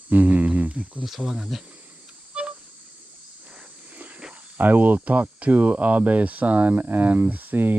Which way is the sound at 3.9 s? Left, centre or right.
Right.